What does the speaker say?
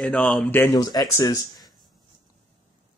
And Daniel's ex's.